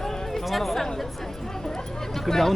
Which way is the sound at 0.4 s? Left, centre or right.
Centre.